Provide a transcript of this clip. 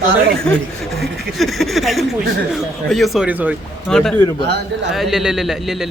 അയ്യോ, sorry sorry. ഇല്ല ഇല്ല ഇല്ല ഇല്ല ഇല്ല.